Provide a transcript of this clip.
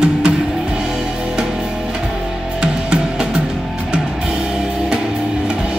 (no speech)